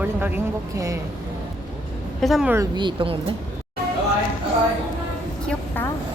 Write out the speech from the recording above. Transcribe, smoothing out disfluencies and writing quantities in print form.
생각이 행복해. 해산물 위에 있던 건데? 귀엽다.